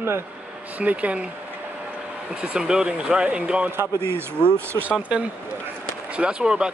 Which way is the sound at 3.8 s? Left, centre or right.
Right.